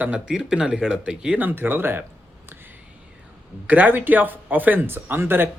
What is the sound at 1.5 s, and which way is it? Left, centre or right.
Speech, right.